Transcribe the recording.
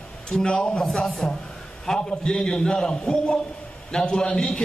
Tunaomba sasa hapa tujenge mnara mkubwa na tuandike.